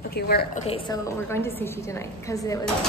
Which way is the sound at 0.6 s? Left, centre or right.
Centre.